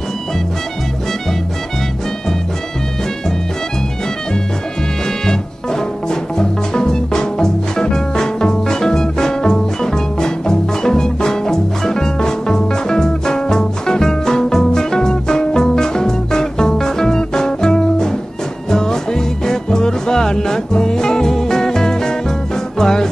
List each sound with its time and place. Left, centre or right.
5.0 s music: centre